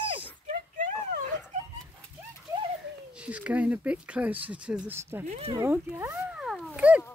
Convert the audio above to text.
She's going a bit closer to the stuffed dog. Good.